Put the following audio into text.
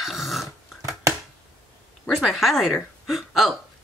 Where's my highlighter? Oh.